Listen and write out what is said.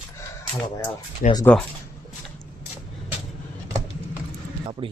હાલો ભાઈ, હાલો, let's go. આપણી.